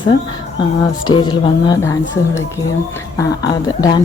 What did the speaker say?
സ്റ്റേജിൽ വന്ന് ഡാൻസ് കളിക്കുകയും അത് ഡാൻസ്.